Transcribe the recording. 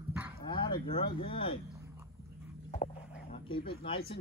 Atta girl, good. Now keep it nice and